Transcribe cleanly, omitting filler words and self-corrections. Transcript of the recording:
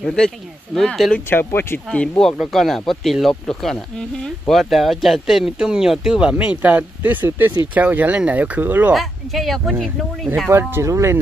Lúc tê lúc chờ bố chỉ tìm buộc đó con à, bố tìm lốp đó con à. Bốแต่จะเต้มีตุ้มเหนียวตื้อว่าไม่ตาตื้อสุตื้อสีเช้าจะเล่นไหนก็คือหรอ ใช่ยาbố chỉ lú lên. Bố chỉ lú lên.